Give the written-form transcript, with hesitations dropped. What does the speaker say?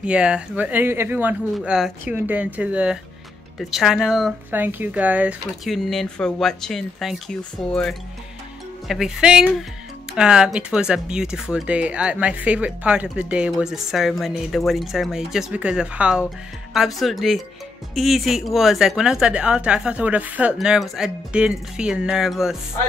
Yeah, but everyone who tuned into the channel, thank you guys for tuning in, for watching. Thank you for everything. It was a beautiful day. My favorite part of the day was the ceremony, the wedding ceremony, just because of how absolutely easy it was. Like when I was at the altar, I thought I would have felt nervous. I didn't feel nervous.